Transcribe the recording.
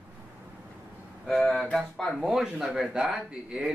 Gaspar Monge, na verdade,